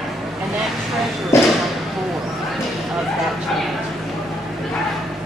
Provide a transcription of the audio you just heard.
And that treasurer is on the board of that charity.